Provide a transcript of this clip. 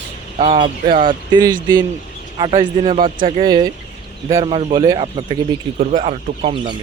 30 দিন 28 দিনের বাচ্চাকে 1.5 মাস বলে আপনার থেকে বিক্রি করবে আর একটু কম দামে।